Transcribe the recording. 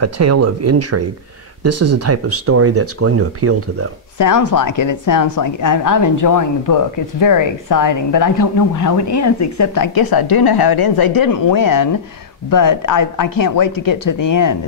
A tale of intrigue. This is the type of story that's going to appeal to them. Sounds like it. It sounds like I'm enjoying the book. It's very exciting, but I don't know how it ends, except I guess I do know how it ends. They didn't win, but I can't wait to get to the end.